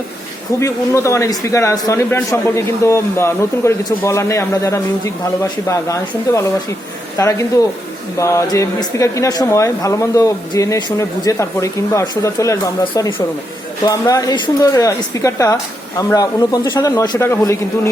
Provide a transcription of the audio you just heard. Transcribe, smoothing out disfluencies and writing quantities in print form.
খুবই উন্নত মানের স্পিকার। আর সনি ব্র্যান্ড সম্পর্কে কিন্তু নতুন করে কিছু বলার নেই। আমরা যারা মিউজিক ভালোবাসি বা গান শুনতে ভালোবাসি, তারা কিন্তু যে স্পিকার কেনার সময় ভালো মন্দ জেনে শুনে বুঝে তারপরে কিনবো, আর সোজা চলে আসবো আমরা সনি শোরুমে। তো আমরা এই সুন্দর স্পিকারটা আমরা 49,900 টাকা হলে কিন্তু।